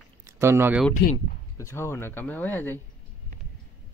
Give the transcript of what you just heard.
3 વાગે ઉઠીને પછી હવાના કામે વયા જાય.